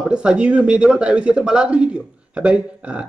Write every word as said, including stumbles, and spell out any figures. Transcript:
අපිට සජීවීව මේ දේවල් පැය විසිහතර බලාගෙන හිටියොත්. හැබැයි.